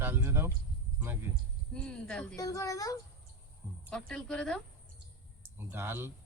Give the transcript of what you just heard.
ডাল দিয়ে দাও নাকি? ডাল দিয়ে করে দাও, ককটেল করে দাও। ডাল।